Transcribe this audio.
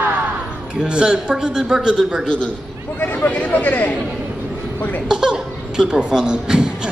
Good. Say boogity boogity boogity. Boogity boogity boogity. Boogity. People funny.